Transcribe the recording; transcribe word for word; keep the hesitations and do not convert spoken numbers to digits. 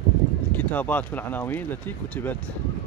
الكتابات والعناوين التي كتبت.